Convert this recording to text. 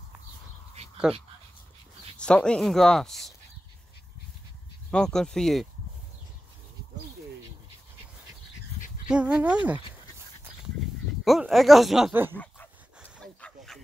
Go. Stop eating grass. Not good for you. Yeah, I know. Oh, there goes nothing.